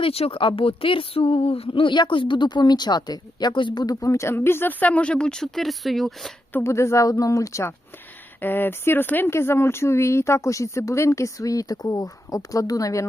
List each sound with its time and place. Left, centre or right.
0.3 s speech: left
3.8 s speech: left; by 6.3 s centre
6.6 s speech: left
8.4 s speech: left